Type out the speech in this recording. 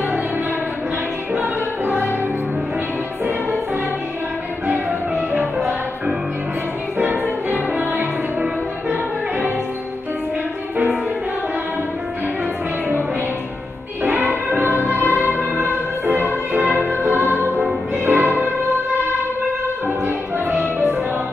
Mighty boat of wood. He would sail his heavy arm and there would be a flood. With his new steps and their wives, the crew would number eight. His captain, Mr. Noah, and his faithful mate. The Admiral, Admiral, who sailed the Admiral. The Admiral, Admiral, who did what he was told.